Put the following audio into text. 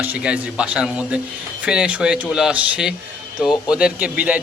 আসছি গাইজ, বাসার মধ্যে ফ্রেশ হয়ে চলে আসছি। তো ওদেরকে বিদায়।